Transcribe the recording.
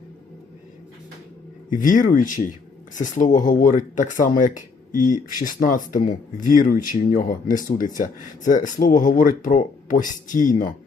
Віруючий, це слово говорить так само, як і в 16-му, віруючий в нього не судиться. Це слово говорить про постійно.